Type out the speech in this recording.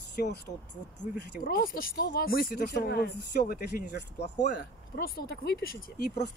Все, что вот выпишите. Просто что вас мысли, то, что вы все в этой жизни, все, что плохое. Просто вот так выпишите. И просто.